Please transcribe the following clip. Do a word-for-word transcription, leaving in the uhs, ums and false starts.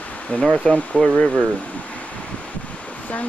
The North Umpqua River. The sun.